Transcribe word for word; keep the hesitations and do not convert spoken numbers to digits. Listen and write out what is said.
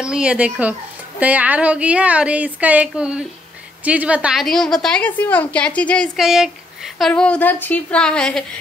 ये देखो तैयार हो गई है। और ये इसका एक चीज बता रही हूँ, बताएगा शिवम क्या चीज है इसका एक, और वो उधर छिप रहा है।